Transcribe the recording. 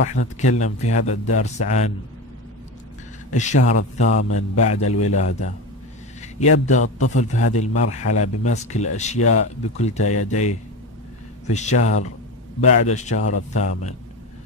راح نتكلم في هذا الدرس عن الشهر الثامن بعد الولادة. يبدأ الطفل في هذه المرحلة بمسك الأشياء بكلتا يديه في الشهر بعد الشهر الثامن.